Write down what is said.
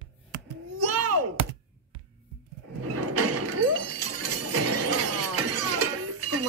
Whoa!